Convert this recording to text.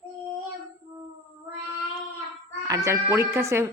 আর যার পরীক্ষা সে।